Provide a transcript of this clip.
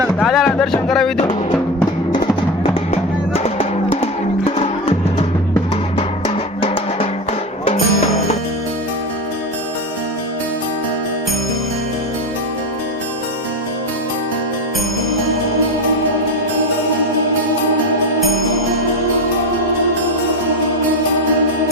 દાદાના દર્શન કરાવી દઉં.